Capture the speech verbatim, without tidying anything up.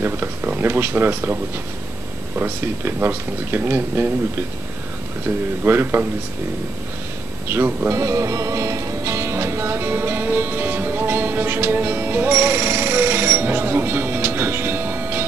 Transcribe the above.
Я бы так сказал. Мне больше нравится работать в России, петь на русском языке. Мне, я не люблю петь. Хотя я говорю по-английски, жил в Америке. Может, был, был убегающий.